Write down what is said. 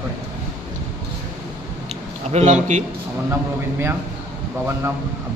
করে। আপনার নাম কি? আমার নাম রবিন মিয়া, বাবার নাম।